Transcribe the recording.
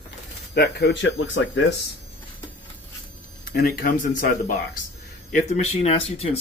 That Codechip looks like this, and it comes inside the box. If the machine asks you to